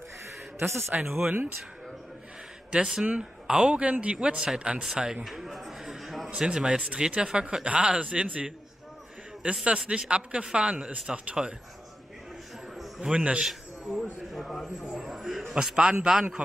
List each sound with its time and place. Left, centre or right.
0.6 s speech: right
2.7 s speech: centre
4.8 s a sound: centre
6.3 s speech: centre
13.1 s speech: centre
13.5 s a man's voice: centre